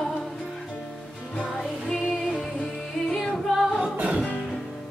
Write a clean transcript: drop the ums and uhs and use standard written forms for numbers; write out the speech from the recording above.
My hero.